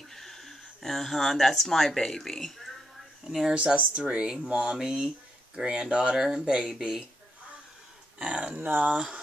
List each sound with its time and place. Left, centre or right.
0.1 s speech: centre
3.3 s speech: centre
3.5 s speech: right
8.2 s speech: centre